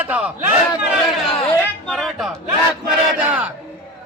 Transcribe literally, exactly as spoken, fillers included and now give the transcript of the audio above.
Lakh Maratha, एक मराठा, लाख मराठा.